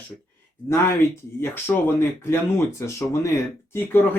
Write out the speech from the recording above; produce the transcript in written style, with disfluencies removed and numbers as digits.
Навіть якщо вони клянуться, що вони тільки.